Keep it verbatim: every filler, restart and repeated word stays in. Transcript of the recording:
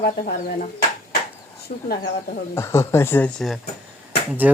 খাওয়াতে পারবে না, শুকনা খাওয়াতে হবে। আচ্ছা আচ্ছা।